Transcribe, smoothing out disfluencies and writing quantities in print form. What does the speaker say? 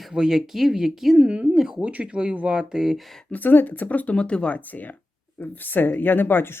Вояків, які не хочуть воювати. Ну, це, знаєте, це просто мотивація. Все, я не бачу,